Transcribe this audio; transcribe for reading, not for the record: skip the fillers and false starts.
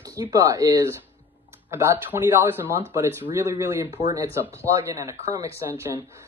Keepa is about $20 a month, but it's really, really important. It's a plugin and a Chrome extension.